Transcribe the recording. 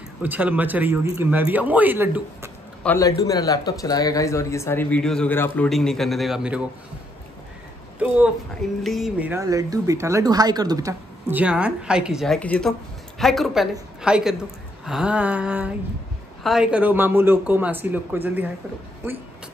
उछल मच रही होगी कि मैं भी आऊँ। ये लड्डू, और लड्डू मेरा लैपटॉप चलाएगा गाइज और ये सारी वीडियोस वगैरह अपलोडिंग नहीं करने देगा मेरे को। तो फाइनली मेरा लड्डू बेटा, लड्डू हाई कर दो बेटा, जान हाई कीजिए, हाई कीजिए, तो हाई करो, पहले हाई कर दो, हाय हाय करो मामू लोग को, मासी लोग को, जल्दी हाई करो। उई।